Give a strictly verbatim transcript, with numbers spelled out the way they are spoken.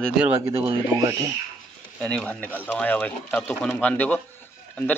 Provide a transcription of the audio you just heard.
दे दिया। और बाकी देखो ये दो बैठे, यानी बाहर निकालता हूँ। आया भाई अब तो खूनम खान देखो अंदर।